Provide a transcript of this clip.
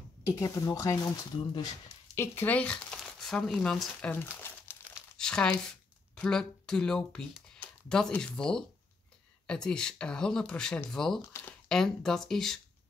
Ik heb er nog geen om te doen, dus ik kreeg van iemand een schijf Plötulopi. Dat is wol. Het is 100% wol en dat is